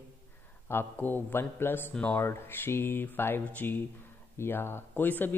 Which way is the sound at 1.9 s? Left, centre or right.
Centre.